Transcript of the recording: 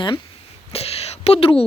По-друге,